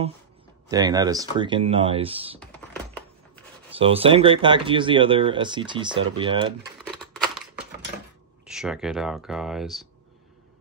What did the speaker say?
Dang, that is freaking nice. So same great packaging as the other SCT setup we had. Check it out, guys.